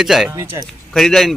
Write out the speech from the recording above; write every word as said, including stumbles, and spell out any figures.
बेचा है? बेचा है सर। खरीदा।